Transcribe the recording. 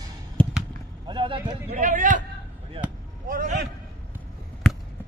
आजा आजा, बढ़िया बढ़िया।